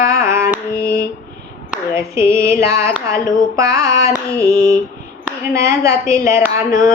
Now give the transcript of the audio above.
पाणी, तुळशीला घालू पाणी, विघ्न जातील रान.